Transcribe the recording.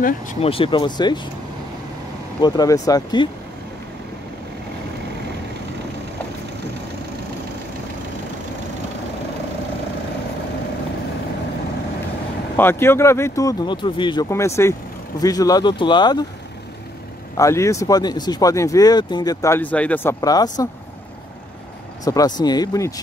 né? Acho que mostrei pra vocês. Vou atravessar aqui. Ó, aqui eu gravei tudo no outro vídeo. Eu comecei o vídeo lá do outro lado. Ali vocês podem ver, tem detalhes aí dessa praça. Essa pracinha aí, bonitinha.